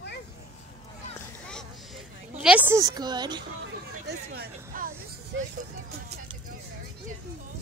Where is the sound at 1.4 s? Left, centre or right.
Centre.